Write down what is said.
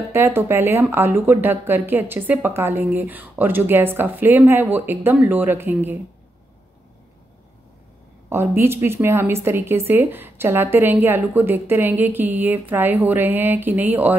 लगता है, तो पहले हम आलू को ढक करके अच्छे से पका लेंगे और जो गैस का फ्लेम है वो एकदम लो रखेंगे। और बीच बीच में हम इस तरीके से चलाते रहेंगे, आलू को देखते रहेंगे कि ये फ्राई हो रहे हैं कि नहीं। और